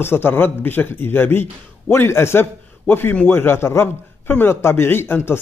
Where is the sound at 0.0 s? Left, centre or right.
Left.